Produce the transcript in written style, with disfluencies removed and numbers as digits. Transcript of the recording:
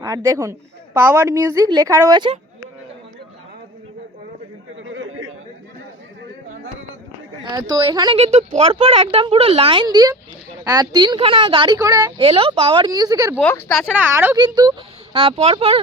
আর দেখুন power music লেখা রয়েছে। তো এখানে কিন্তু পরপর একদম পুরো লাইন দিয়ে তিনখানা গাড়ি করে এলো পাওয়ার মিউজিকের বক্স। তাছাড়া আরও কিন্তু পরপর।